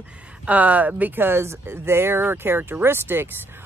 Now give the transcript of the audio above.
because their characteristics